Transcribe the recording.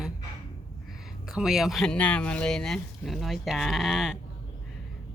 เขาไม่ยอมหันหน้ามาเลยนะหนูน้อยจ๋า